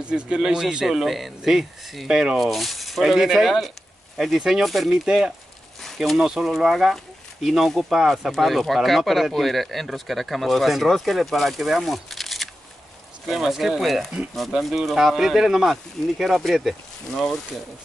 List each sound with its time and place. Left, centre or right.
0.0 s speech: right
0.8 s speech: centre
2.3 s speech: centre
5.0 s speech: centre